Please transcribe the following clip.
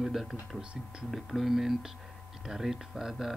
Whether to proceed to deployment, iterate further.